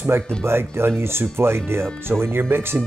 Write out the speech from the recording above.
Make the baked onion souffle dip. So in your mixing